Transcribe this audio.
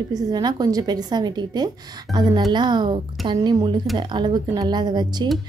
Pieces வேணால் கொஞ்சம் பெருசாக வெட்டிக்கிட்டு அது நல்லா தண்ணி முழுகிற அளவுக்கு நல்லா அதை வச்சு.